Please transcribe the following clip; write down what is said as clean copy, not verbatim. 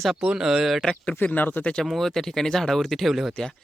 आपण ट्रॅक्टर फिरणार होतो, त्याच्यामुळं त्या ठिकाणी झाडावरती ठेवल्या होत्या.